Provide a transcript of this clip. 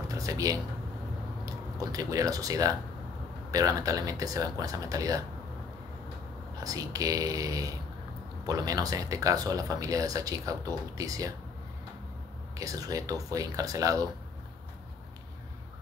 Portarse bien, contribuir a la sociedad, pero lamentablemente se van con esa mentalidad. Así que, por lo menos en este caso, la familia de esa chica obtuvo justicia, que ese sujeto fue encarcelado.